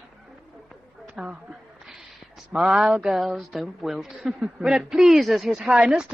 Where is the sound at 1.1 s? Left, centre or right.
Right.